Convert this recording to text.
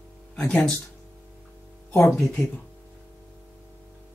against ordinary people.